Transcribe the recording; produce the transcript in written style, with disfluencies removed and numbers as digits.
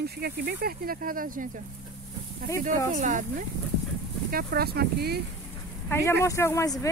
Fica aqui bem pertinho da casa da gente, ó. Aqui do outro lado, né? Fica próximo aqui. Aí já mostrou algumas vezes.